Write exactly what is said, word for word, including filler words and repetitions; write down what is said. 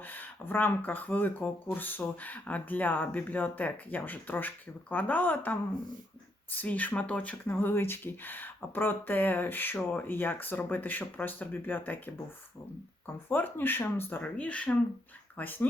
В рамках великого курсу для бібліотек я вже трошки викладала там свій шматочок невеличкий про те, що і як зробити, щоб простір бібліотеки був комфортнішим, здоровішим, класнішим.